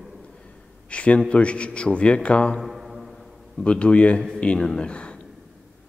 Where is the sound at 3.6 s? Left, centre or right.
Centre.